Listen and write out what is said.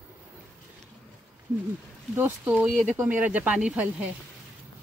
दोस्तों ये देखो मेरा जापानी फल है।